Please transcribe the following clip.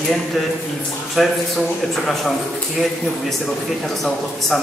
Przyjęty i w czerwcu, przepraszam, w kwietniu, 20 kwietnia zostało podpisane.